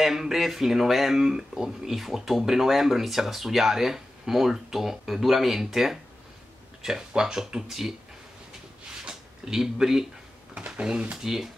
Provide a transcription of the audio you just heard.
Fine novembre, ottobre-novembre ho iniziato a studiare molto duramente, cioè qua c'ho tutti libri, appunti.